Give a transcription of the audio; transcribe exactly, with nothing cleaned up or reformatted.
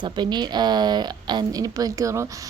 അപ്പോൾ ഇനി ഇനിയിപ്പോൾ എനിക്ക് തോന്നുന്നു.